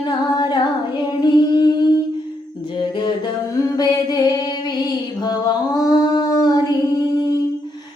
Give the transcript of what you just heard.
Narayani Jagadambe Devi Bhavani.